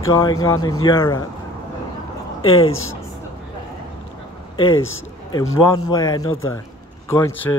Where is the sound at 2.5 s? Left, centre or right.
Left.